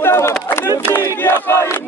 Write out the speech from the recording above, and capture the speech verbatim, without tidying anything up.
نفديك يا قايد.